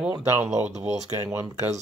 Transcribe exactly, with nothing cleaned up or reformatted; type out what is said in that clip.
I won't download the Wolfgang one because